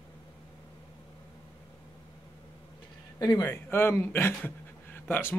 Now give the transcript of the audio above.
Anyway, that's